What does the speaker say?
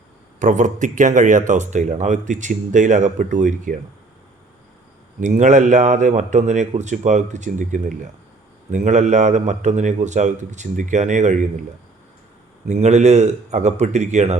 പ്രവർത്തിക്കാൻ കഴിയാത്ത അവസ്ഥയിലാണ്. ആ വ്യക്തി ചിന്തയിൽ അകപ്പെട്ടു പോയിരിക്കുകയാണ്. നിങ്ങളല്ലാതെ മറ്റൊന്നിനെക്കുറിച്ച് ഇപ്പോൾ ആ വ്യക്തി ചിന്തിക്കുന്നില്ല. നിങ്ങളല്ലാതെ മറ്റൊന്നിനെക്കുറിച്ച് ആ വ്യക്തിക്ക് ചിന്തിക്കാനേ കഴിയുന്നില്ല. നിങ്ങളിൽ അകപ്പെട്ടിരിക്കുകയാണ്.